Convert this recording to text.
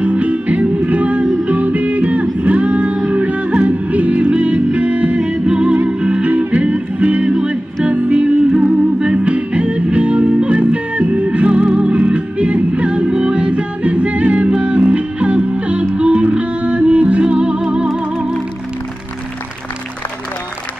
En cuanto digas ahora aquí me quedo, el cielo está sin nubes, el campo es ancho y esta huella me lleva hasta tu rancho.